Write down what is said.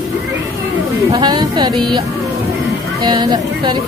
130 and 30.